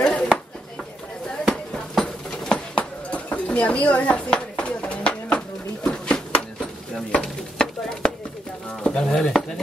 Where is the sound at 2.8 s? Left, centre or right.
Left.